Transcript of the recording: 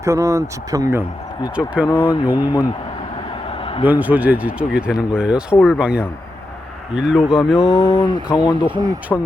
편은 지평면, 이쪽 편은 용문 면소재지 쪽이 되는 거예요. 서울 방향. 일로 가면 강원도 홍천.